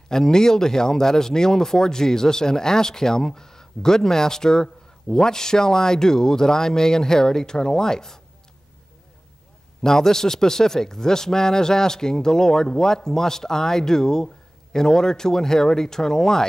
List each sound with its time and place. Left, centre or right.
0.1 s a man's voice: centre
9.8 s a man's voice: centre